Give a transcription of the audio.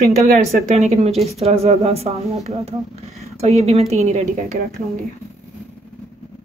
Sprinkle कर सकते हैं, लेकिन मुझे इस तरह ज़्यादा आसान लग रहा था। और ये भी मैं 3 ही रेडी करके रख लूँगी।